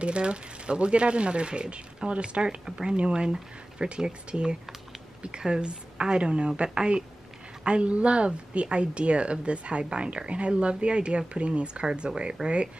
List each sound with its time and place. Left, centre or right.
0.0 s speech: right